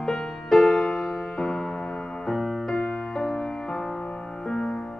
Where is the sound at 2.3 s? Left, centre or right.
Centre.